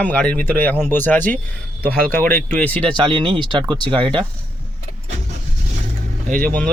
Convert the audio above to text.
গাড়ির ভিতরে এখন বসে আছি, তো হালকা করে একটু এসিটা চালিয়ে নিই, স্টার্ট করছি গাড়িটা। এই যে বন্ধুরা।